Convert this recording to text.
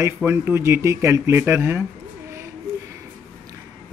512 GT calculator है।